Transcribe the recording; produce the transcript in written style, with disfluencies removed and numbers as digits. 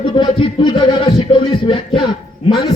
कर्तृत्वाची तू जगाला शिकवलीस व्याख्या. माणस.